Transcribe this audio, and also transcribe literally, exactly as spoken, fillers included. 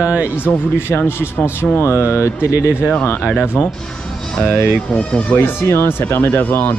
Ils ont voulu faire une suspension euh, Telelever à l'avant euh, et qu'on qu'on voit ici, hein. Ça permet d'avoir un